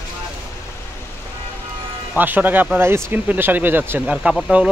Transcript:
500 টাকায় আপনারা স্ক্রিন প্রিন্টের শাড়ি পেয়ে যাচ্ছেন। আর কাপড়টা হলো